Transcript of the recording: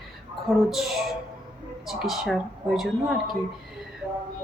খরচ চিকিৎসার, ওই জন্য আর কি।